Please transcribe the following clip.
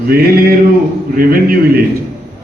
Veleru revenue village.